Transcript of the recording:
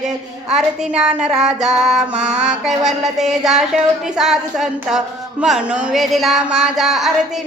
आरती ज्ञान राजा महाकैवल्य तेजा शेवटी साधू संत म्हणू वेदिला माझा आरती.